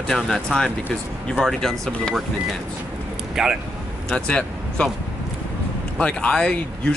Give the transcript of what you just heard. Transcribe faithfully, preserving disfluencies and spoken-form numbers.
Down that time because you've already done some of the work in advance. Got it. That's it. So, like, I usually